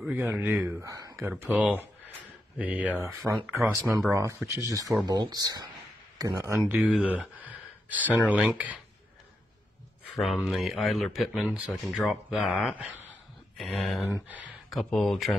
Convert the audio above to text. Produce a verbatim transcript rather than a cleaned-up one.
What we gotta do, gotta pull the uh, front cross member off, which is just four bolts. Gonna undo the center link from the idler pitman so I can drop that, and a couple trans.